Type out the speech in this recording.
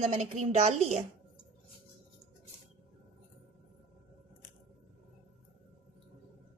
मैंने क्रीम डाल ली है।